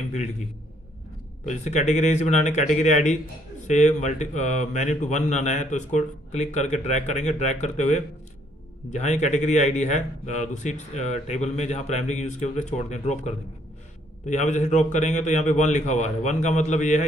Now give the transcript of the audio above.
Field की। तो जैसे कैटेगरी से बनाने, कैटेगरी आईडी से multi many to one बनाना है तो इसको क्लिक करके ड्रैग करेंगे। ड्रैग करते हुए जहाँ ये कैटेगरी आईडी है दूसरी टेबल में जहाँ प्राइमरी यूज़ के पे छोड़ दें, ड्रॉप कर देंगे। तो यहाँ पे जैसे ड्रॉप करेंगे तो यहाँ पे 1 लिखा हुआ है। 1 का मतलब ये है।